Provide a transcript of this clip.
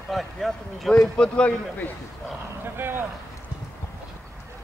Hai, ia tu mingea. Băi, pădularii nu pește. Ce vrei, mă?